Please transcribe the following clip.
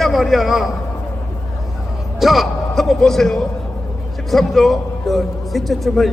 말이야. 자, 한번 보세요. 13조. 저 셋째 줄만.